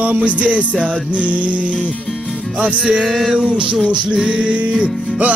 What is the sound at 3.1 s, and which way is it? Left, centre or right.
Music, centre.